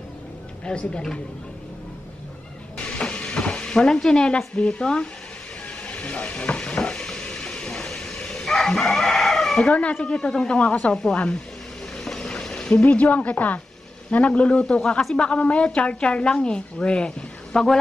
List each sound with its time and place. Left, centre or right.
0.7 s a woman's voice: centre
2.8 s speech: left
5.9 s stir: left; by 9.7 s centre
9.7 s a woman's voice: left
12.0 s a sound: centre
12.7 s a woman's voice: left; by 17.7 s centre